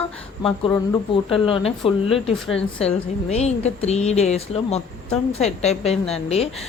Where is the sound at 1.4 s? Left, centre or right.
Centre.